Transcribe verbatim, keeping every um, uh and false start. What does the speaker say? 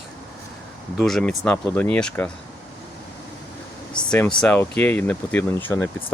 Дуже міцна плодоніжка. З цим все окей, не потрібно нічого не підставляти.